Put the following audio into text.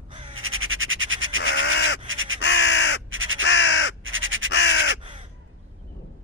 (no speech)